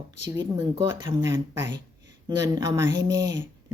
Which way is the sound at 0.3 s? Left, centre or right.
Centre.